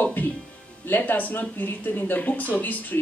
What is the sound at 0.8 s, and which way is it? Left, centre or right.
A woman's voice, left.